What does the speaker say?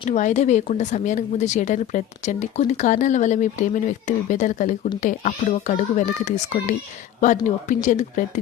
వాయిదా వేయకుండా సమయానికి ముందు చేయడానికి ప్రయత్నించండి. కొన్ని కారణాల వల్ల మీ ప్రియమైన వ్యక్తి విభేదాలు కలిగి ఉంటే అప్పుడు ఒక అడుగు వెనక్కి తీసుకోండి. వారిని ఒప్పించేందుకు ప్రయత్నించండి.